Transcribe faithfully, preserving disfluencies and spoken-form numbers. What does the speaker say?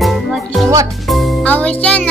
Вот. А.